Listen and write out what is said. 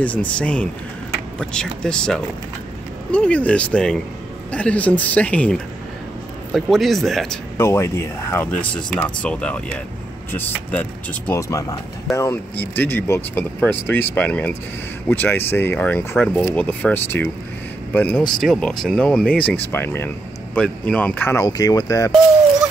Is insane. But check this out. Look at this thing. That is insane. Like, what is that? No idea how this is not sold out yet. That just blows my mind. Found the digibooks for the first three Spider-Mans, which I say are incredible. Well, the first two, but no steelbooks and no Amazing Spider-Man. But, you know, I'm kind of okay with that.